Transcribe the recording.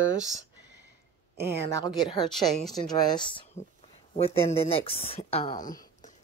And I'll get her changed and dressed within the next